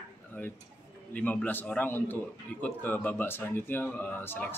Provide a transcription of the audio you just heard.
15 orang untuk ikut ke babak selanjutnya seleksi.